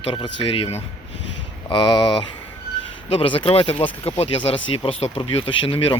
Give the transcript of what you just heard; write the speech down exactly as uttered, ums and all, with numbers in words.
Мотор працює рівно. А, добре, закривайте, будь ласка, капот, я зараз її просто проб'ю товщиноміром.